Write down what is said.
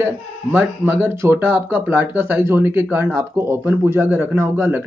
मगर छोटा आपका प्लाट का साइज होने के कारण आपको ओपन पूजा घर रखना होगा।